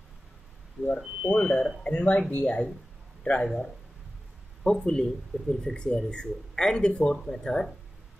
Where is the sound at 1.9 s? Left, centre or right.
Left.